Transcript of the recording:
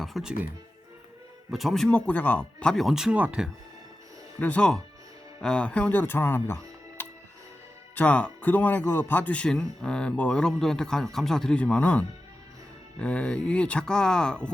솔직히. 뭐 점심 먹고 제가 밥이 얹힌 것 같아요. 그래서 회원제로 전환합니다. 자, 그동안에 그 봐주신 뭐 여러분들한테 감사드리지만은 이 작가.